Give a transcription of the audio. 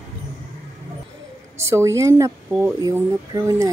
So, yan na po yung na-prune.